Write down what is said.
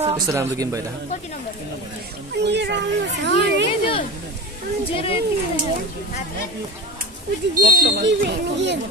यस्तो राम्रो गेम भइरह।